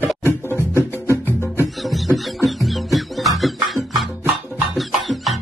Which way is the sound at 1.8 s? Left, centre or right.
Centre.